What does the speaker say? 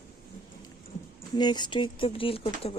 Next week তো grill করতে।